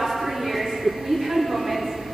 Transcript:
Last 3 years, we've had moments.